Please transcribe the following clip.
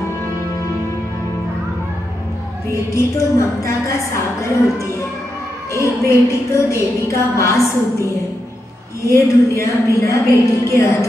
बेटी तो ममता का सागर होती है, एक बेटी तो देवी का वास होती है। ये दुनिया बिना बेटी के।